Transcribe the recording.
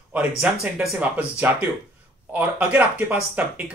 और exam centre से वापस जाते हो और अगर आपके पास तब एक